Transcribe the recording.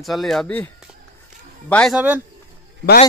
चले अभी। Bye सबेन, bye.